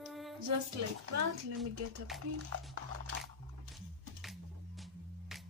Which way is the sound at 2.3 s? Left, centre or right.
Right.